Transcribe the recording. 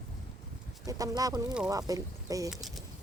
ในตำราเพิ่นก็บอกว่าไป